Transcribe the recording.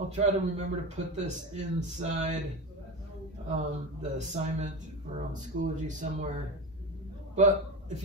I'll try to remember to put this inside the assignment or on Schoology somewhere. But if